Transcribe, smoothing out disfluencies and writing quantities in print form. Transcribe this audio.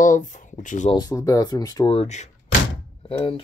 Which is also the bathroom storage, and